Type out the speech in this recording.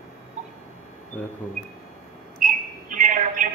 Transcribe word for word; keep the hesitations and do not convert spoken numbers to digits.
দেখো।